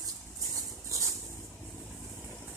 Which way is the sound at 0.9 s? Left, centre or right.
Right.